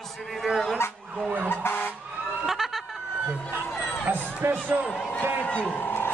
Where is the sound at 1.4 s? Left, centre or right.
Left.